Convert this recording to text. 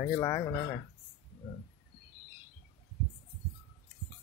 Cái lá của nó nè.